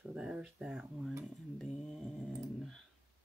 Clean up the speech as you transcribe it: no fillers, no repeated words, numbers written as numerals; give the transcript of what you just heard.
So there's that one. And then